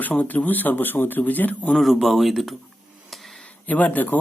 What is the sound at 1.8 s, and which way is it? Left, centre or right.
Speech, centre.